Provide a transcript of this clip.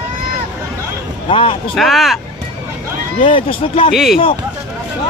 Na, tuslok. Na. Sige, tuslok lang, Sige. Tuslok.